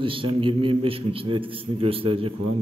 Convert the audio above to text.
İşlem 20-25 gün içinde etkisini gösterecek olan